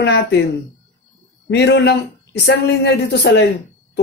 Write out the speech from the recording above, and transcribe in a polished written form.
Natin, meron lang isang linya dito sa line.